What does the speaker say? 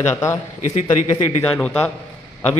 जाता, इसी तरीके से डिजाइन होता। अभी।